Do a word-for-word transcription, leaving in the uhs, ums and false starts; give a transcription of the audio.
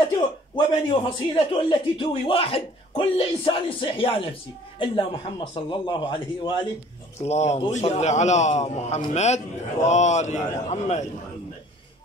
وبني وفصيلته التي توي. واحد، كل إنسان يصيح يا نفسي، إلا محمد صلى الله عليه وآله. اللهم صل على محمد وآل محمد.